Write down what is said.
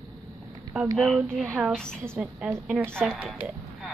A villager house has intersected it.